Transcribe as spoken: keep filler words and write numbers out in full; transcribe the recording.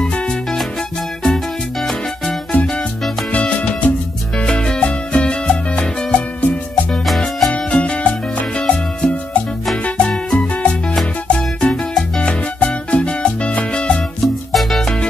(no speech)